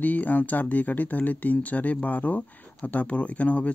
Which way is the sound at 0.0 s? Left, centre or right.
Left.